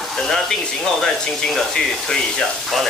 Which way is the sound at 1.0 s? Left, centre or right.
Centre.